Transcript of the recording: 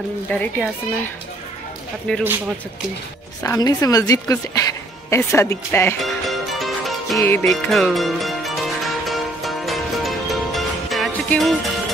Direct यहाँ से मैं अपने रूम पहुँच सकती हूँ। सामने से मस्जिद कुछ ऐसा दिखता है, ये देखो। मैं आ चुकी हूँ।